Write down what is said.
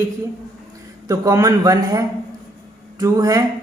देखिए तो कॉमन 1 है, 2 है।